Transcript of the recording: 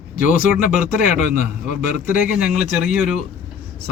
ജോസൂട്ടിന്റെ birthday ആട്ടോ ഇന്ന്. അപ്പോൾ ബർത്ത്ഡേക്ക് ഞങ്ങൾ ചെറിയൊരു